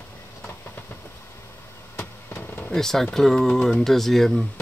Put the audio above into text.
Et ça inclut un deuxième.